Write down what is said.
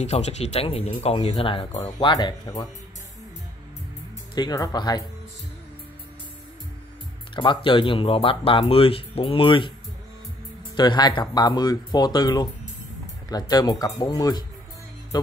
Không sexy trắng thì những con như thế này là gọi là quá đẹp rồi quá. Tiếng nó rất là hay. Các bác chơi như loa bass 30, 40, chơi hai cặp 30 vô tư luôn, hoặc là chơi một cặp 40.